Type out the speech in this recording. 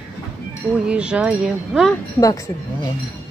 Уезжаем. А, Баксон?